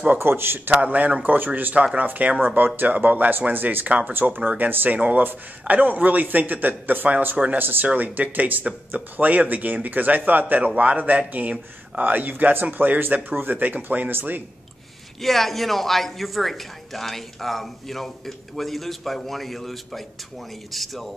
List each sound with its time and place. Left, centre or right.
0.2 s a man's voice: right
0.7 s speech: right
2.5 s speech: right
4.1 s a man's voice: right
15.2 s speech: centre